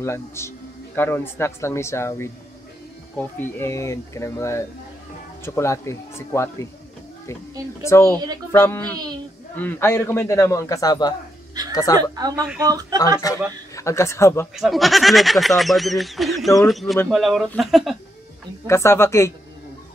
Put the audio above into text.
Lunch. Karon snacks lang ni siya with coffee and kanang mga tsokolate, sikwate. Okay. And So, I recommend na mo ang cassava. Cassava. Ang mangkok. Ang cassava. Cassava. Cassava dire. Naurot naman. Wala urot na. Cassava cake.